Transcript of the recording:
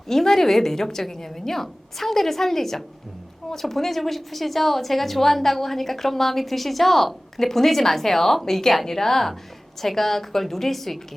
이 말이 왜 매력적이냐면요. 상대를 살리죠. 저 보내주고 싶으시죠? 제가 좋아한다고 하니까 그런 마음이 드시죠? 근데 보내지 마세요. 뭐 이게 아니라 제가 그걸 누릴 수 있게.